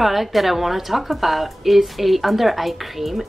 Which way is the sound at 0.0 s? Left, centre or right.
Centre.